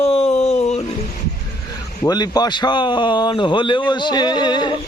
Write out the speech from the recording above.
বলি পাষাণ হলেও সে।